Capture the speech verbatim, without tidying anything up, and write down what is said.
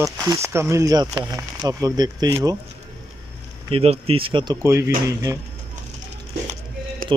तीस का मिल जाता है, आप लोग देखते ही हो। इधर तीस का तो कोई भी नहीं है। तो।